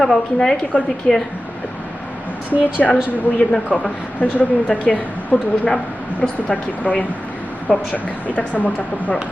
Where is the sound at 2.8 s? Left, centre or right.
Centre.